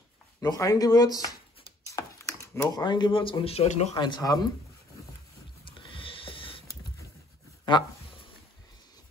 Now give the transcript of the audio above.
Noch ein Gewürz. Noch ein Gewürz und ich sollte noch eins haben. Ja.